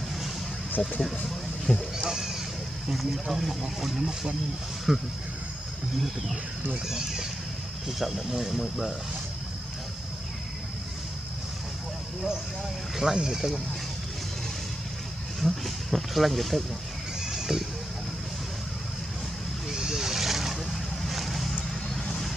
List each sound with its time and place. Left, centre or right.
0.8 s speech: centre
2.0 s speech: centre
4.9 s speech: centre
6.9 s speech: centre
13.1 s speech: centre
15.4 s speech: centre
17.3 s a sound: centre
19.7 s slosh: centre
20.7 s boat: centre